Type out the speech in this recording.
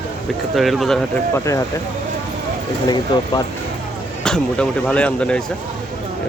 বিখ্যাত রেলবাজার হাটের পাটের হাটে। এখানে কিন্তু পাট মোটামুটি ভালোই আমদানি হয়েছে।